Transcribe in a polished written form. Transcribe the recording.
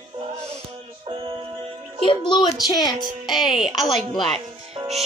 Give blue a chance. Hey, I like black.